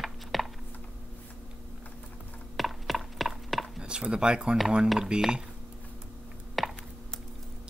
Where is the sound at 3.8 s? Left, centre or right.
Centre.